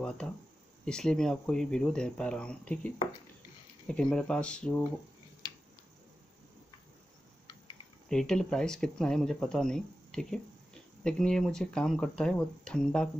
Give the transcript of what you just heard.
हुआ था, इसलिए मैं आपको ये वीडियो दे पा रहा हूँ, ठीक है। लेकिन मेरे पास जो रिटेल प्राइस कितना है मुझे पता नहीं, ठीक है। लेकिन ये मुझे काम करता है, वो ठंडा।